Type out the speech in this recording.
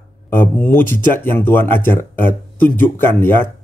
Mujizat yang Tuhan tunjukkan ya.